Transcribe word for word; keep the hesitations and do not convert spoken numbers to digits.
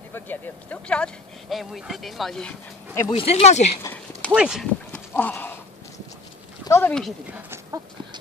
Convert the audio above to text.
Eb e gheav, Stort. E muisit in maji. E muisit maji. Wait. Oh. Todo mi.